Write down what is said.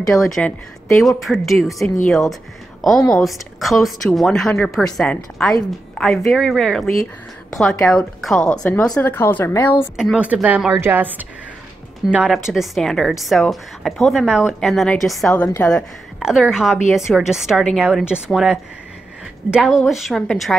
Diligent, they will produce and yield almost close to 100%. I very rarely pluck out culls, and most of the culls are males, and most of them are just not up to the standard. So I pull them out and then I just sell them to the other hobbyists who are just starting out and just want to dabble with shrimp and try.